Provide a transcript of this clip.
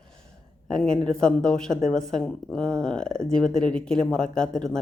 അങ്ങനൊരു സന്തോഷ ദിവസം, ജീവിതത്തിൽ ഒരിക്കലും മറക്കാത്തൊരു.